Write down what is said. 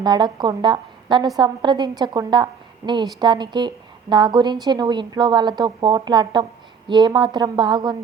అడగకుండా, నన్ను సంప్రదించకుండా నీ ఇష్టానికి నా గురించి నువ్వు ఇంట్లో వాళ్ళతో పోట్లాడటం ఏమాత్రం బాగుంది?